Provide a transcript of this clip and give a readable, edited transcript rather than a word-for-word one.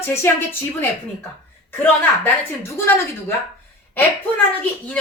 제시한 게 G분의 F니까. 그러나 나는 지금 누구 나누기 누구야? F 나누기 2.